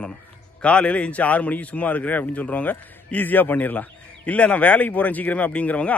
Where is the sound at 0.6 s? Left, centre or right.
Left.